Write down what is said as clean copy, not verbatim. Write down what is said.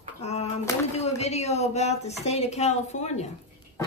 I'm going to do a video about the state of California.